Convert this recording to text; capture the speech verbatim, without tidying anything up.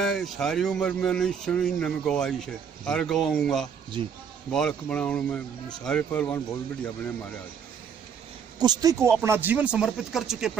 सारी उम्र मैंने इस में गवाई से और गवाऊंगा। जी। बालक बनाने में सारे पहलवान बहुत बढ़िया बने हमारे आज। कुश्ती को अपना जीवन समर्पित कर चुके।